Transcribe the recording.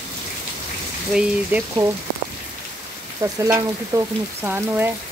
वही देखो फसलां को कितो नुकसान हुआ है।